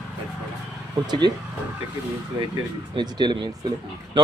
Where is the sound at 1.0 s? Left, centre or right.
Right.